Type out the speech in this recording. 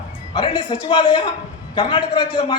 ಅರಣ್ಯ ಸಚಿವಾಲಯ, ಕರ್ನಾಟಕ ರಾಜ್ಯದ.